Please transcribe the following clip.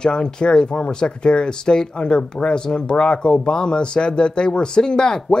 John Kerry, former Secretary of State under President Barack Obama, said that they were sitting back,